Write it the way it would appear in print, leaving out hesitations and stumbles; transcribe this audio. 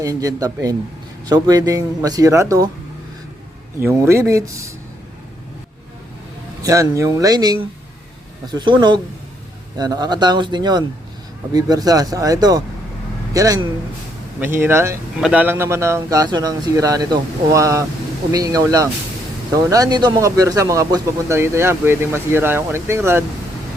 Engine top end. So pwedeng masira to, yung rivets, yan, yung lining, masusunog. Yan, nakakatangos din yon. Mapipersa. Saka ito, kailan mahina, madalang naman ang kaso ng sira nito. O umiingaw lang. So, nandito ang mga persa, mga boss, papunta rito. Yan, pwedeng masira yung connecting rod.